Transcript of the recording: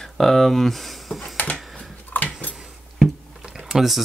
This is